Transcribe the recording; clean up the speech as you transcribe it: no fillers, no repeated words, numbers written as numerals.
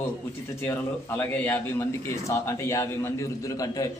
ఉచిత చీరలు, అలాగే 50 మందికి అంటే 50 మంది వృద్ధులకు అంటే.